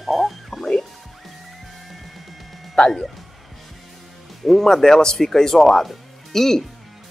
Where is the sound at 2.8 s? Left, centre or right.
Left.